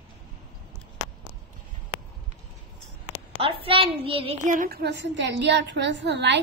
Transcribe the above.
और फ्रेंड्स ये देखिए हमने थोड़ा सा डाल दिया और थोड़ा सा वाइट।